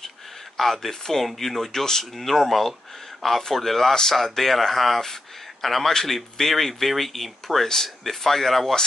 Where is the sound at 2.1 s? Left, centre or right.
Centre.